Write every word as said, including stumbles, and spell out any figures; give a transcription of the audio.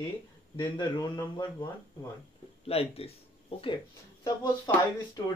A, then the row number one, one, like this. Okay, suppose five is stored.